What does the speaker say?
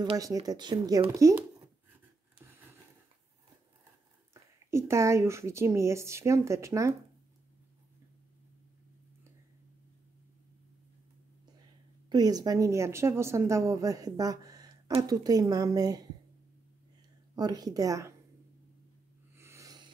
Właśnie te trzy mgiełki. I ta już widzimy jest świąteczna. Tu jest wanilia, drzewo sandałowe chyba, a tutaj mamy orchidea.